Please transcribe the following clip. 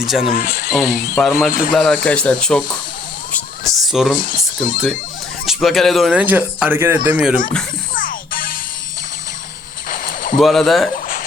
Canım. Oğlum, parmaklıklar arkadaşlar çok sorun, sıkıntı. Çıplak elle oynayınca hareket edemiyorum. Bu arada.